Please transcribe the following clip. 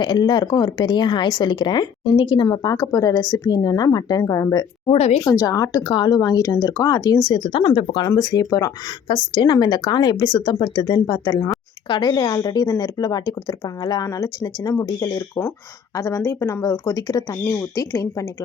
எல்லாருக்கும் ஒரு பெரிய ஹாய் சொல்லிக்கிறேன். இன்றைக்கி நம்ம பார்க்க போகிற ரெசிபி என்னென்னா மட்டன் குழம்பு. கூடவே கொஞ்சம் ஆட்டுக்காலும் வாங்கிட்டு வந்திருக்கோம். அதையும் சேர்த்து தான் நம்ம இப்போ குழம்பு செய்ய போகிறோம். ஃபஸ்ட்டு நம்ம இந்த காலை எப்படி சுத்தப்படுத்துதுன்னு பார்த்துடலாம். கடையில் ஆல்ரெடி இதை நெருப்பில் வாட்டி கொடுத்துருப்பாங்கல்ல, அதனால் சின்ன சின்ன முடிகள் இருக்கும். அதை வந்து இப்போ நம்ம கொதிக்கிற தண்ணி ஊற்றி க்ளீன் பண்ணிக்கலாம்.